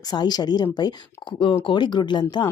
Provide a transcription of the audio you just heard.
సాయి శరీరంపై కోడిగ్రుడ్లంతా.